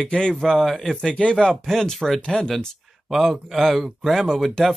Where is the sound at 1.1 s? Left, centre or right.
Left.